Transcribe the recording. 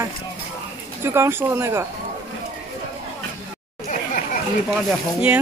就刚说的那个。盐。